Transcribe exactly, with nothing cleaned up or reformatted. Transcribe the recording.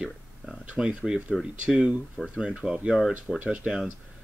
Uh, twenty-three of thirty-two for three hundred twelve yards, four touchdowns.